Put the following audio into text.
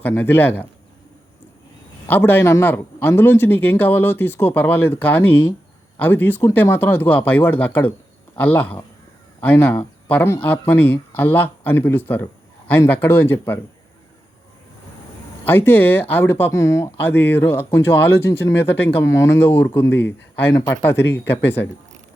నదిలాగా. అప్పుడు ఆయన అన్నారు, అందులోంచి నీకేం కావాలో తీసుకో, పర్వాలేదు, కానీ అవి తీసుకుంటే మాత్రం అదిగో ఆ పైవాడు దక్కడు, అల్లాహ్. ఆయన పరం ఆత్మని అల్లాహ్ అని పిలుస్తారు, ఆయన దక్కడు అని చెప్పారు. అయితే ఆవిడ పాపం అది కొంచెం ఆలోచించిన మీదట ఇంకా మౌనంగా ఊరుకుంది. ఆయన పట్టా తిరిగి కప్పేశాడు.